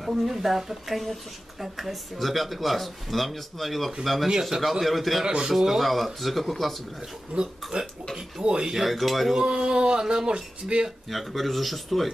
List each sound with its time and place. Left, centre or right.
0.0 s a woman's voice: centre
4.3 s speech: centre
4.6 s speech: centre
5.2 s speech: right
5.5 s a woman's voice: centre
5.8 s speech: centre
7.3 s speech: right
8.7 s speech: centre
9.4 s speech: right
11.1 s speech: centre